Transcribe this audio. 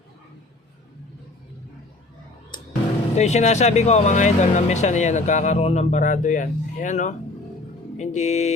Ito yung sinasabi ko mga idol na minsan yan, nagkakaroon ng barado yan. Ayan o. Hindi.